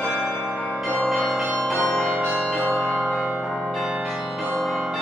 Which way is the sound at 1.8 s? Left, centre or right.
Centre.